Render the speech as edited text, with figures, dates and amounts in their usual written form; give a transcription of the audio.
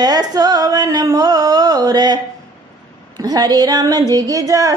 सोवन मोर। हरे Ram zig जा।